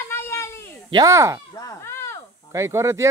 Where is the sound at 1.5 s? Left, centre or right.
Centre.